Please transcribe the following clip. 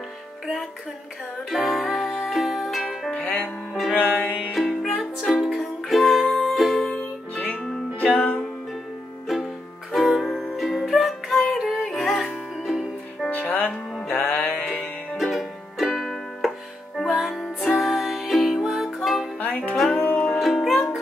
รักคุณเขาแล้ว เป็นไร รักจนข้างใคร จริงจัง คุณรักใครหรือยัง ฉันใด หวั่นใจว่าคง ไม่คลา รัก